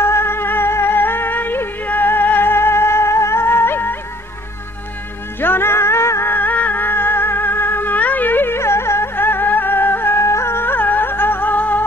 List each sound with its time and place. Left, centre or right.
0.0 s music: left
5.4 s music: left
6.3 s music: left